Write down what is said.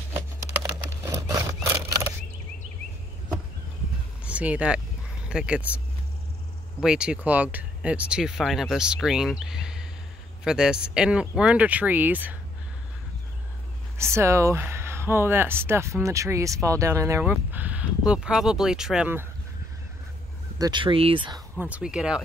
See, that gets way too clogged. It's too fine of a screen for this. And we're under trees, so all that stuff from the trees fall down in there. We'll probably trim the trees once we get out.